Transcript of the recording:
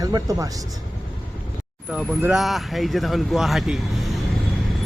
Helmet তো must. তো বন্ধুরা, এই যে তখন গুয়াহাটি।